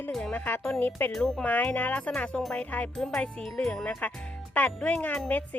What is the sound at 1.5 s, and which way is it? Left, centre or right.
Music, left.